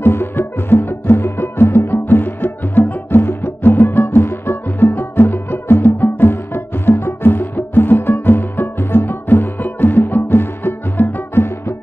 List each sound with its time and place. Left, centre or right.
0.0 s music: left